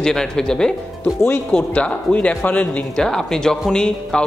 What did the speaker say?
Generate হয়ে যাবে। তো ওই কোডটা, ওই রেফারেল লিঙ্কটা আপনি যখনই